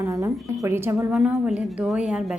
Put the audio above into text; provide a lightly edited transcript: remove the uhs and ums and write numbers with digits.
বানালাম। কড়ি চাবল বানাবো বলে দই আর।